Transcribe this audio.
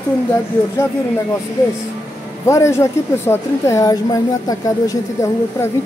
Unidade de ouro. Já viram um negócio desse? Varejo aqui, pessoal, R$ 30, mas no atacado a gente derruba para R$